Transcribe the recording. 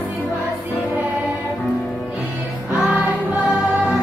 Fuzzy hair. If I were.